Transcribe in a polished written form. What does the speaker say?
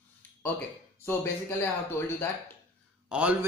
Okay, so basically I have told you that always.